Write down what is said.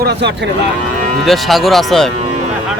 দুইটা সাগর আছে।